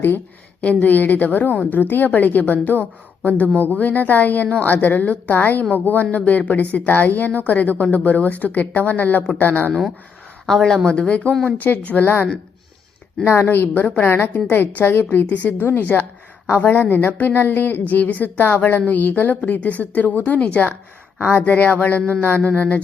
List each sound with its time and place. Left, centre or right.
0.6 s a woman's voice: left
4.4 s speech: left
4.7 s a woman's voice: left
10.4 s speech: centre
10.8 s a woman's voice: left
13.2 s a woman's voice: left
13.5 s a woman's voice: left